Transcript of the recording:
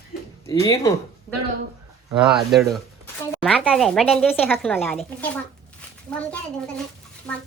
ઈ હું? દડો. હા, દડો. મારતા જાય, બર્થડે દિવસે હક ન લેવા દે. બોમ ક્યારે દેવું તને? બોમ.